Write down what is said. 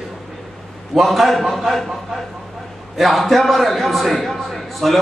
وقد اعتبر الحسين.